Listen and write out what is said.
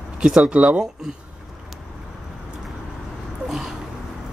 Aquí está el clavo.